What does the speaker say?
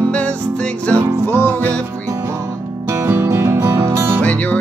Mess things up for everyone. When you're